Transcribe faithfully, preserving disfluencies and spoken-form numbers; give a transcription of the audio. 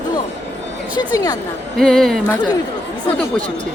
싫증이 안 나. 예, 예, 맞아요. 또 듣고 싶지.